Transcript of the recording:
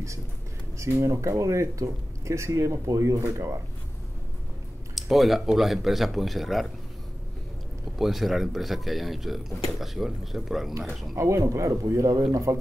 Sin menoscabo de esto, ¿qué sí hemos podido recabar? O las empresas pueden cerrar. O pueden cerrar empresas que hayan hecho contrataciones, no sé, por alguna razón. Ah, bueno, claro, pudiera haber una falta.